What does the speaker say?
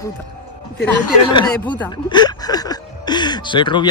Puta. Tiene nombre de puta. Soy rubia.